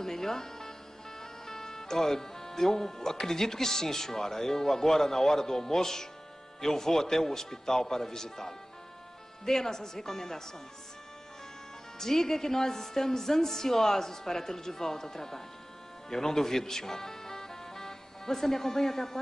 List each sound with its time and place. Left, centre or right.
0.0 s music: centre
1.2 s a woman's voice: centre
12.0 s a woman's voice: centre